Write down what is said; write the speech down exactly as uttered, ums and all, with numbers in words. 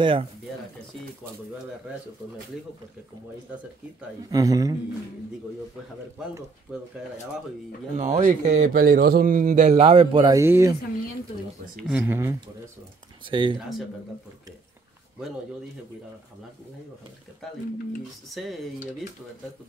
Viera que sí, cuando llueve recio, pues me aflijo porque como ahí está cerquita y, uh-huh. y digo yo, pues a ver cuándo puedo caer allá abajo y viendo. No, y que peligroso un deslave por ahí. No, pues sí, uh-huh. Sí, por eso. Sí. Gracias, ¿verdad? Porque, bueno, yo dije, voy a ir a hablar con ellos, a ver qué tal. Y, y sé y he visto, ¿verdad? Estos